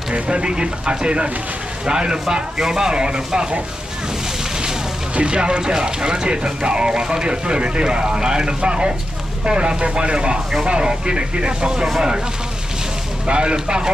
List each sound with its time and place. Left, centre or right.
0.1 s a man's voice: right
5.1 s a man's voice: right
6.2 s speech: right
13.3 s speech: right